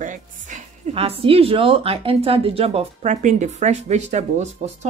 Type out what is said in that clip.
As usual, I entered the job of prepping the fresh vegetables for